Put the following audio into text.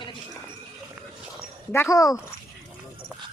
দেখো।